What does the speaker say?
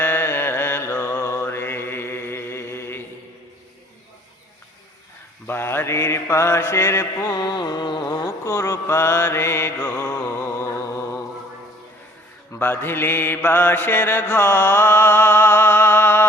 গেল রে। বাড়ির পাশের পুকুর পারে গো বাঁধলি বাঁশের ঘর।